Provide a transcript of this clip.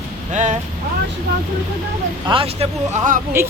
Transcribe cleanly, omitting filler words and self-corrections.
He. Aa şu vantilatörler var. Aha işte bu. Aha bu.